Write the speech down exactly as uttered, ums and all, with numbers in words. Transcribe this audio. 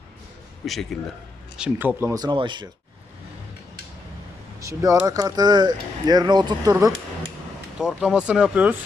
Bu şekilde. Şimdi toplamasına başlayacağız. Şimdi ara karteli yerine oturtturduk. Torklamasını yapıyoruz.